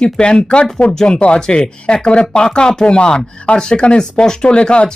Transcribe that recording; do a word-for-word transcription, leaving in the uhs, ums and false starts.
Pan card পর্যন্ত আছে, একেবারে পাকা প্রমাণ। আর সেখানে স্পষ্ট লেখা আছে।